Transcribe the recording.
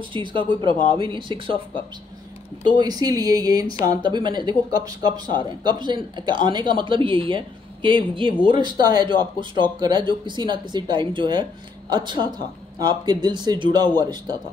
उस चीज़ का कोई प्रभाव ही नहीं है। Six of cups, तो इसीलिए ये इंसान, तभी मैंने देखो कप्स कप्स आ रहे हैं, कप्स आने का मतलब यही है कि ये वो रिश्ता है जो आपको स्टॉक कर रहा है, जो किसी ना किसी टाइम जो है अच्छा था, आपके दिल से जुड़ा हुआ रिश्ता था।